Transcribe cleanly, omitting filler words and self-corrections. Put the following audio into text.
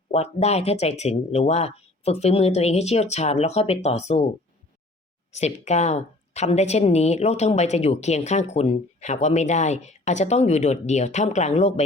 วัดได้ถ้าใจถึง หรือว่าฝึกฝีมือตัวเองให้เชี่ยวชาญแล้วค่อยไปต่อสู้ 19 ทำได้เช่นนี้โลกทั้งใบจะอยู่เคียงข้างคุณ หากว่าไม่ได้ อาจจะต้องอยู่โดดเดี่ยวท่ามกลางโลกใบ